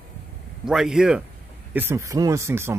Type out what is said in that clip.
Right here. It's influencing somebody.